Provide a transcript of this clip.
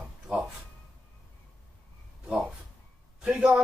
Drauf. Drauf. Trigon.